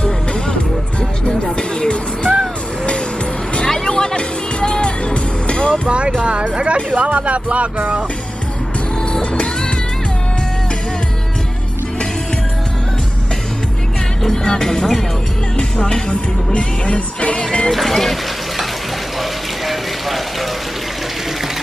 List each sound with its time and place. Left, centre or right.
0.0 s music: left
3.6 s music: left
5.9 s a sound: right
6.2 s speech: right
9.2 s music: left
14.2 s music: centre
15.9 s music: left
17.6 s speech: centre
19.6 s a sound: centre